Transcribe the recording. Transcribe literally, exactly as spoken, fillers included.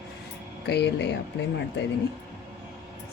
ಕೈಯಲ್ಲೇ ಅಪ್ಲೈ ಮಾಡ್ತಾಯಿದ್ದೀನಿ.